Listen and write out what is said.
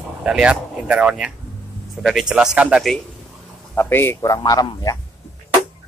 Kita lihat interiornya. Sudah dijelaskan tadi, tapi kurang marem ya.